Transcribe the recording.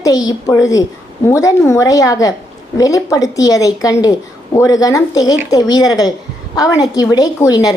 இப்பொழுது முதன் முறையாக வெளிப்படுத்தியதைக் கண்டு ஒரு கணம் திகைத்த வீரர்கள் அவனுக்கு விடை கூறினர்.